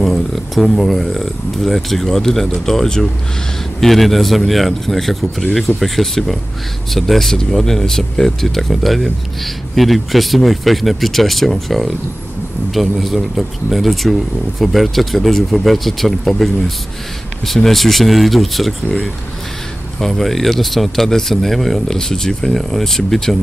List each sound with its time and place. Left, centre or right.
0.0 s speech: centre
20.0 s speech: centre